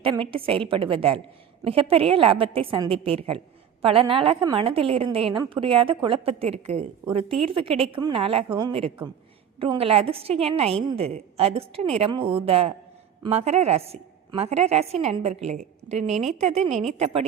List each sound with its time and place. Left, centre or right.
0.0 s a woman's voice: right